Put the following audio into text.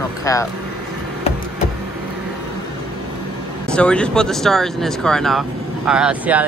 No cap. So we just put the stars in his car now. All right, let's see how